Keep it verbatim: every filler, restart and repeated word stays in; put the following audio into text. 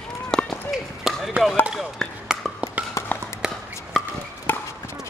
Let it go, let it go.